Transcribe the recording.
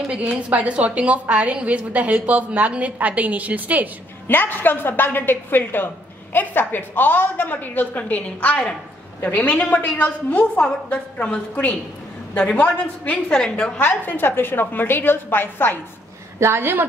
Begins by the sorting of iron waste with the help of magnet at the initial stage. Next comes a magnetic filter. It separates all the materials containing iron. The remaining materials move forward to the trommel screen. The revolving screen cylinder helps in separation of materials by size. Larger